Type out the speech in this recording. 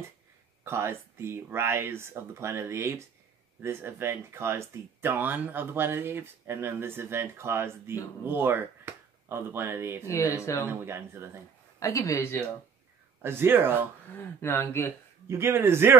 Caused the rise of the Planet of the Apes. This event caused the dawn of the Planet of the Apes, and then this event caused the war of the Planet of the Apes. And then we got into the thing. I give it a 0. A 0? No, I'm good. You give it a 0?